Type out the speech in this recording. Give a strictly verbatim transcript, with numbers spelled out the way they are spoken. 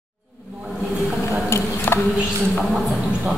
Ну, о дети, как вы относитесь к появившейся информации о том, что